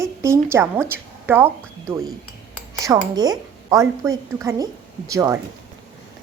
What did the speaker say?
3 চামচ টক দই, সঙ্গে অল্প একটুখানি জল।